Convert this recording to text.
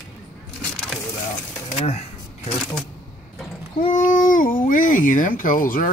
Pull it out there. Careful. Woo-wee, them coals are